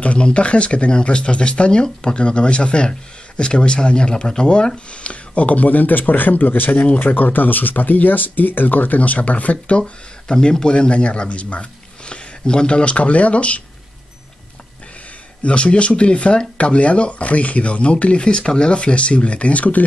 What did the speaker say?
Otros montajes que tengan restos de estaño, porque lo que vais a hacer es que vais a dañar la protoboard, o componentes, por ejemplo, que se hayan recortado sus patillas y el corte no sea perfecto, también pueden dañar la misma. En cuanto a los cableados, lo suyo es utilizar cableado rígido, no utilicéis cableado flexible, tenéis que utilizar